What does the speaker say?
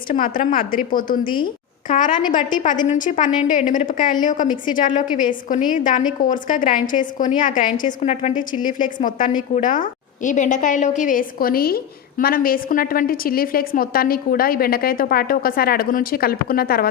మాత్రం అద్దరిపోతుంది. కారాన్ని బట్టి 10 నుంచి 12 ఎండుమిరపకాయల్ని ఒక మిక్సీ జార్లోకి వేసుకుని దాన్ని కోర్స్గా గ్రైండ్ చేసుకొని ఆ గ్రైండ్ చేసుకున్నటువంటి చిల్లీ ఫ్లేక్స్ మొత్తాన్ని కూడా ఈ బెండకాయలోకి వేసుకొని మనం వేసుకున్నటువంటి చిల్లీ ఫ్లేక్స్ మొత్తాన్ని కూడా ఈ బెండకాయతో పాటు ఒకసారి అడుగు నుంచి కలుపుకున్న తర్వాత.